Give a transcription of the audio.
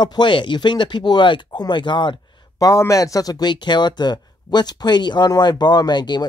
Play it. You think that people were like, oh my god, Bomberman's such a great character. Let's play the online Bomberman game.